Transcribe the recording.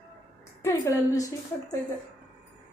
ಕೈಗಳೆಲ್ಲ shake ಆಗ್ತಾಯಿದೆ.